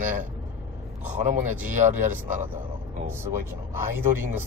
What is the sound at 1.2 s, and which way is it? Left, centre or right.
Speech, right.